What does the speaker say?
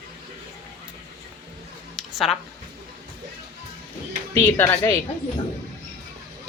Sarap. Tea talaga eh.